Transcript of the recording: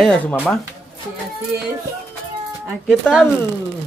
De su mamá. Sí, así es. Aquí ¿Qué tal?